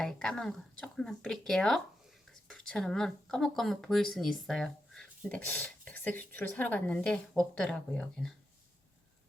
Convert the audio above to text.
까만 거 조금만 뿌릴게요. 그래서 붙여놓으면 꺼먹꺼먹 보일 수는 있어요. 근데 백색 후추를 사러 갔는데 없더라고요, 여기는.